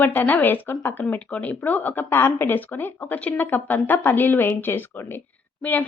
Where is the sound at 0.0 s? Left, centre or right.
Left.